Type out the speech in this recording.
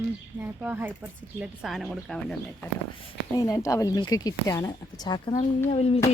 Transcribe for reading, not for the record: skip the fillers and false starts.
ഞാനിപ്പോൾ ഹൈപ്പർ സിറ്റിയിലായിട്ട് സാധനം കൊടുക്കാൻ വേണ്ടി വന്നേക്കാം കേട്ടോ. മെയിനായിട്ട് അവൽ മിൽക്ക് കിറ്റാണ്. അപ്പോൾ ചാക്ക് നിറയെ അവൽ മിൽക്ക്.